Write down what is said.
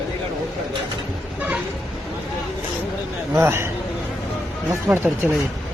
ವಾಹ್, ಮಸ್ತ್ ಮಾಡ್ತಾರೆ ಚಲೋ.